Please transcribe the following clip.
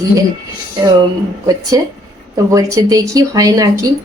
দিয়ে করছে। তো বলছে দেখি হয় নাকি।